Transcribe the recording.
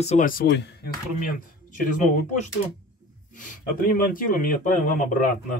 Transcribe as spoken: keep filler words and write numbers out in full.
Высылать свой инструмент через новую почту. Отремонтируем и отправим вам обратно.